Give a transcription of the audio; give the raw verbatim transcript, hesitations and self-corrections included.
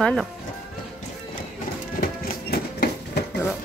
لا.